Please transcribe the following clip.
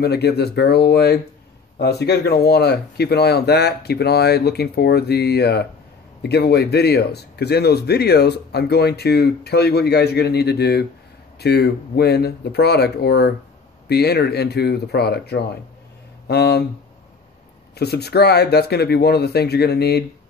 Going to give this barrel away. So you guys are going to want to keep an eye on that. Keep an eye looking for the giveaway videos, because in those videos I'm going to tell you what you guys are going to need to do to win the product or be entered into the product drawing. To subscribe, that's going to be one of the things you're going to need.